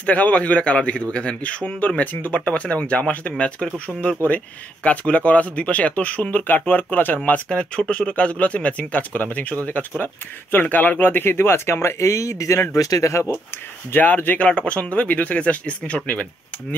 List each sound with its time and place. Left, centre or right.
0.0 s a man's voice: left
6.3 s speech: left
7.4 s a man's voice: centre; by 13.3 s left
13.9 s a man's voice: left